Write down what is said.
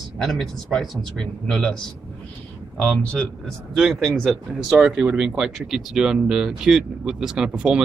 Animated sprites on screen, no less. So it's doing things that historically would have been quite tricky to do under Qt with this kind of performance.